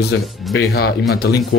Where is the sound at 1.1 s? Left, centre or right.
Left.